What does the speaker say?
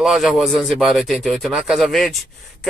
Loja Rua Zanzibar 88, na Casa Verde.